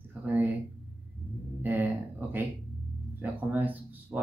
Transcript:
Så kanske ni, okej. Så jag kommer svara.